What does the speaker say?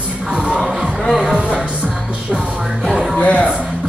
No. Yeah.